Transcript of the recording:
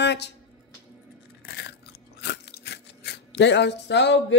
They are so good.